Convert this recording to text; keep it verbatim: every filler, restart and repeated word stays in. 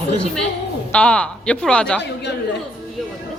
조심해. 아, 옆으로 하자. 여기 할래.